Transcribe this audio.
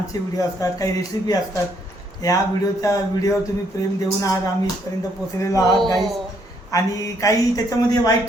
Video असतात, काही recipe असतात. या व्हिडिओ तुम्ही प्रेम देऊन आज आम्ही इथपर्यंत पोहोचलेलो आहात गाईस. आणि काही त्याच्यामध्ये वाईट.